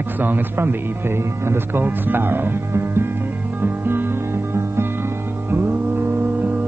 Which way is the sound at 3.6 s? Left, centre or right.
Right.